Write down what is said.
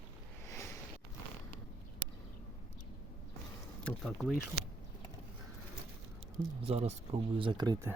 Отак вийшло. Зараз спробую закрити.